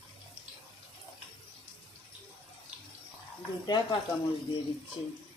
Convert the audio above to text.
দুটা কাঁচামরিচ দিয়ে দিচ্ছি।